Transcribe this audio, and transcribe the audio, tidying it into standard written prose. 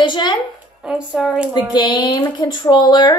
Vision. I'm sorry, The game controller.